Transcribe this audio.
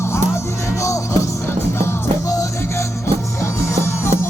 밥이 되고 재벌에겐.